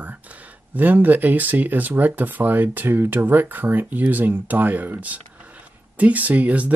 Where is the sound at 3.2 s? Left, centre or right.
Right.